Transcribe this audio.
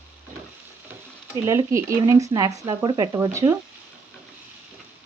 పిల్లలకి ఈవినింగ్ స్నాక్స్లా కూడా పెట్టవచ్చు.